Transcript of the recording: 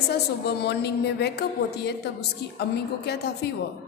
ऐसा सुबह मॉर्निंग में वेकअप होती है तब उसकी अम्मी को क्या था, फीवर।